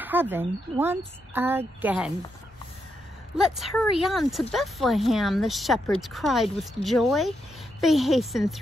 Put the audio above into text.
Heaven once again. Let's hurry on to Bethlehem, the shepherds cried with joy. They hastened